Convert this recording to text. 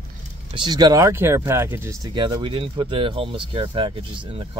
She's got our care packages together. We didn't put the homeless care packages in the car.